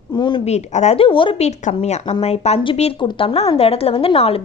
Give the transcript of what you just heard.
3 beat, அதாவது ஒரு beat கம்மியாக. நம்ம இப்போ 5 பீட் கொடுத்தோம்னா அந்த இடத்துல வந்து 4.